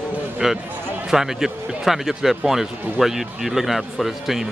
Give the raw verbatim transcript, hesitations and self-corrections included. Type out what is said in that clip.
Uh, trying to get trying to get to that point is where you, you're looking at for this team.